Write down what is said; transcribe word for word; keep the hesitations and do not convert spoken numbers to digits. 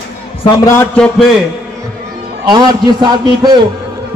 सम्राट चौक पे, और जिस आदमी को।